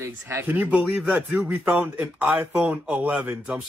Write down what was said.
Can you believe that, dude? We found an iPhone 11 dumpster.